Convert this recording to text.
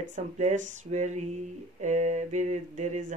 At some place where there is.